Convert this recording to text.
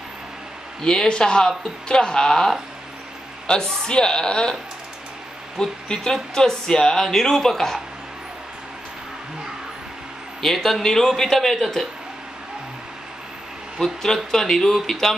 एषः पुत्रः अस्य पितृत्वस्य निरूपकः। एतन्निरूपितमेतत् पुत्रत्वनिरूपितं।